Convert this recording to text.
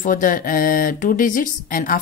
Before the two digits and after.